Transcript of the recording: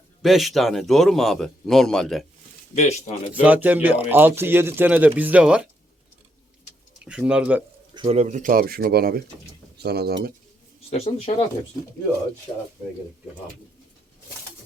5 tane, doğru mu abi? Normalde. 5 tane. Zaten bir 6-7 tane de bizde var. Şunları da şöyle bir tut abi, şunu bana bir. Sana zahmet. İstersen dışarı at hepsini. Yok, dışarı atmaya gerek yok abi.